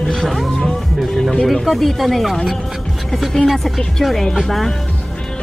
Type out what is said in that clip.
Feeling ko dito na yon. Kasi ito yung nasa picture eh, di ba?